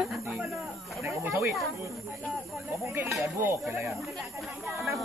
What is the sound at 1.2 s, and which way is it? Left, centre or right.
Speech, right.